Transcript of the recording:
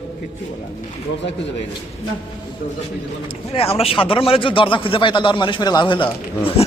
কিচ্ছু বলার নেই। দরজা খুঁজে পাই না। আরে আমরা সাধারণ মানুষ যদি দরজা খুঁজে পাই তাহলে আর মানুষ মেরে লাভ হলো।